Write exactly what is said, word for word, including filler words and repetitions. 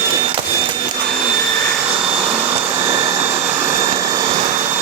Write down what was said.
(no speech)